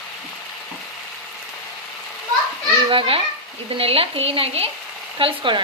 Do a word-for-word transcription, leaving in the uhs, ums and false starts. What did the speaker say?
ಇವಾಗ ಇದನ್ನೆಲ್ಲ ಕ್ಲೀನಾಗಿ ಕಲಿಸ್ಕೊಳ್ಳೋಣ.